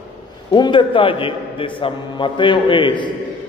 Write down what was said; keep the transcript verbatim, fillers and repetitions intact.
Un detalle de San Mateo es